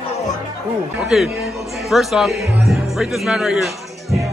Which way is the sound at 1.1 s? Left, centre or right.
Centre.